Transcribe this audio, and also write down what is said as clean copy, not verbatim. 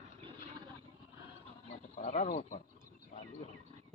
Mate para road पर।